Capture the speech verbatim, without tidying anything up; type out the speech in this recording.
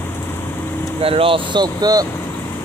Got it all soaked up.